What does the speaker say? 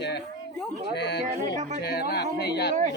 แชร์โชคแชร์ลาภให้ญาติพี่